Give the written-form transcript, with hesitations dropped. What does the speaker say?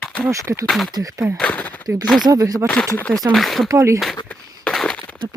Troszkę tutaj tych brzozowych. Zobaczę, czy tutaj są topoli.